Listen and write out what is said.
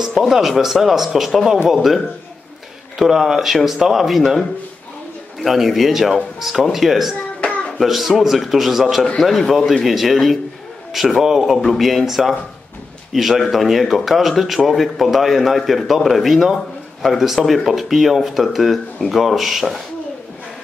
Gospodarz wesela skosztował wody, która się stała winem, a nie wiedział, skąd jest. Lecz słudzy, którzy zaczerpnęli wody, wiedzieli. Przywołał oblubieńca i rzekł do niego: każdy człowiek podaje najpierw dobre wino, a gdy sobie podpiją, wtedy gorsze.